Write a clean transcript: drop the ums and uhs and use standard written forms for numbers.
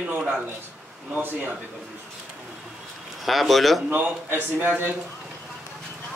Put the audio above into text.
9 डालना है, 9 से यहाँ पे कर दीजिए। हाँ बोलो। 9 ऐसे में आ जाएगा।